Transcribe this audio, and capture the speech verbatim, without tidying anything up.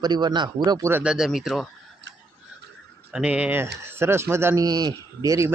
પરિવારના હુરાપુરા દાદા મિત્રો. અને સરસ મજાની ડેરી.